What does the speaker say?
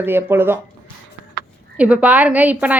எப்பொழுதும். இப்போ பாருங்கள், இப்போ நான்.